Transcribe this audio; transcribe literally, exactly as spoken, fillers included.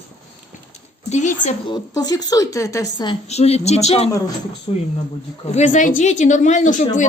Дивіться, пофіксуйте те все, що Ну, на тече. камеру ж фіксуємо на бодікамеру. Ви зайдіть і нормально, щоб ви.